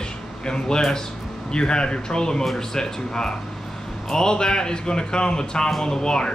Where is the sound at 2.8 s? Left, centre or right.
Centre.